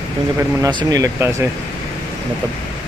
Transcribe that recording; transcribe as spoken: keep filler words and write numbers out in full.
क्योंकि फिर मुनासिब नहीं लगता ऐसे मतलब।